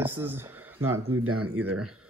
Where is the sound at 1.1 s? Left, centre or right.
Right.